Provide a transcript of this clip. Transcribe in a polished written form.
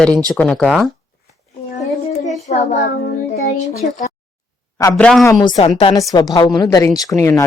ధరించుకొనక దేవదూతల స్వభావమును ధరించుకొనక అబ్రాహాము సంతాన స్వభావమును ధరించుకుని ఉన్నాడు.